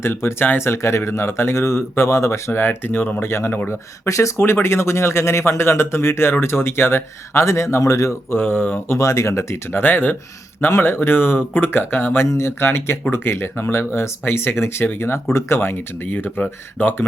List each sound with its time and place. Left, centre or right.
0.0 s speech: left
3.7 s speech: left
4.6 s speech: left
8.3 s speech: left
9.0 s speech: left
9.8 s speech: left
10.7 s speech: left